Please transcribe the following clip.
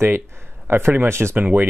I've pretty much just been waiting.